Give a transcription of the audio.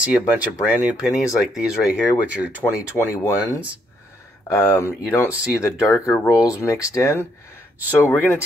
See a bunch of brand new pennies like these right here, which are 2021s. You don't see the darker rolls mixed in. So we're going to